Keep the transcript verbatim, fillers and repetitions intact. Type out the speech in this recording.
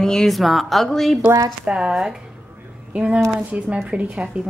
Use my ugly black bag, even though I want to use my pretty Kathy.